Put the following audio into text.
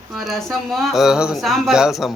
Rasam, sambar. Dal sambar.